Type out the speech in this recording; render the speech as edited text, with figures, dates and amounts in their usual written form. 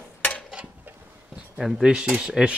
And this is as